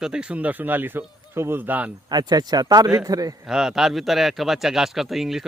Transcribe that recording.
কত সুন্দর সোনালি সবুজ ধান। আচ্ছা আচ্ছা, তার ভিতরে? হ্যাঁ, তার ভিতরে একটা বাচ্চা ঘাস কাটতে ইংলিশ।